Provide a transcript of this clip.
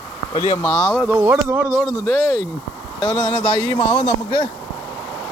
വലിയ മാവ്. ഇത് ഓടുന്നു ഓടുന്നു ഓടുന്നുണ്ട്. അതേപോലെ തന്നെ ദാ ഈ മാവ് നമുക്ക്.